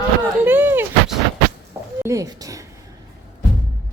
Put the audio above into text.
Lift. Lift.